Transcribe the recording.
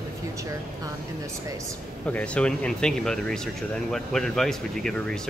The future in this space. Okay, so in thinking about the researcher then, what advice would you give a researcher?